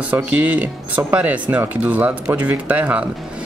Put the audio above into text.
Só que só parece, né? Aqui dos lados pode ver que tá errado.